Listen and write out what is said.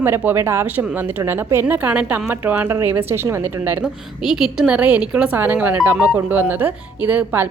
വരെ പോവേണ്ട ആവശ്യം വന്നിട്ടുണ്ടായിരുന്നു. അപ്പോൾ എന്നെ കാണാനായിട്ട് അമ്മ ട്രിവാൻഡ്രം റെയിൽവേ സ്റ്റേഷനിൽ വന്നിട്ടുണ്ടായിരുന്നു. ഈ കിറ്റ് നിറയെ എനിക്കുള്ള സാധനങ്ങളാണ് കേട്ടോ അമ്മ കൊണ്ടുവന്നത്. ഇത്.